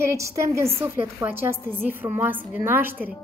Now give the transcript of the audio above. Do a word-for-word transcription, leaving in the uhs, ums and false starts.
Felicităm din suflet cu această zi frumoasă de naștere.